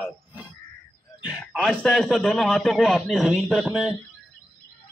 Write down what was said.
आहिस्ता आहिस्ता दोनों हाथों को अपनी जमीन पर रखना है।